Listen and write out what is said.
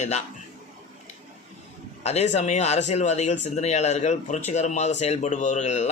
தான். அதே சமயம் அரசியல்வாதிகள், சிந்தனையாளர்கள், புரட்சிகரமாக செயல்படுபவர்கள் எல்லாம்.